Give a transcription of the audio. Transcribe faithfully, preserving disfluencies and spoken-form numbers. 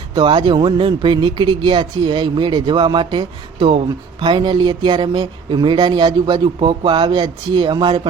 તો આજે હું ને ભાઈ નીકળી ગયા છીએ એ મેળે જવા માટે. તો ફાઇનલી અત્યારે અમે મેળાની આજુબાજુ પહોંચવા આવ્યા છીએ. અમારે પણ.